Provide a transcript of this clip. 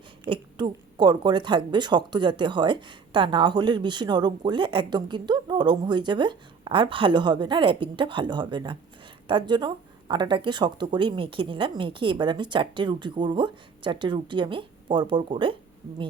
একটু কড়কড়ে থাকবে, শক্ত যাতে হয়। তা না হলে বেশি নরম করলে একদম কিন্তু নরম হয়ে যাবে আর ভালো হবে না, র্যাপিংটা ভালো হবে না। তার জন্য আটাটাকে শক্ত করেই মেখে নিলাম। মেখে এবার আমি চারটে রুটি করব। চারটে রুটি আমি পরপর করে।